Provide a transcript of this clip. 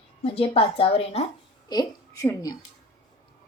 म्हणजे पाचावर येणार एक शून्य.